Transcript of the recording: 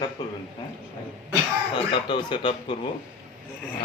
করবেন, হ্যাঁ, তারটাও set up করবো।